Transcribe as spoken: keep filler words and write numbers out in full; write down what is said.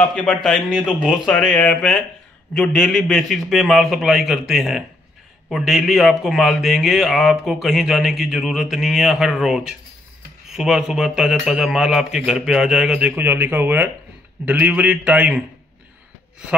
आपके पास टाइम नहीं है तो बहुत सारे ऐप हैं जो डेली बेसिस पे माल सप्लाई करते हैं, वो डेली आपको माल देंगे, आपको कहीं जाने की ज़रूरत नहीं है। हर रोज़ सुबह सुबह ताज़ा ताज़ा माल आपके घर पे आ जाएगा। देखो यहाँ लिखा हुआ है डिलीवरी टाइम।